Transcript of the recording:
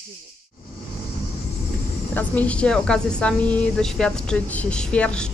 Teraz mieliście okazję sami doświadczyć świerszczy.